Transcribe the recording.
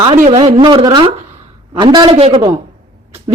ஆடியோவை இன்னொரு தரம் அந்த ஆளே கேட்கட்டும்.